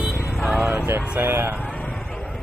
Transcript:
Rồi kẹt xe.